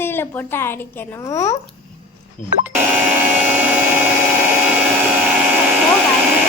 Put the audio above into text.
போட்டு அடிக்கணும்.